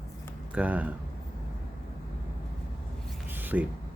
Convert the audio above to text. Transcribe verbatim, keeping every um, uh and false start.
เก้า สิบ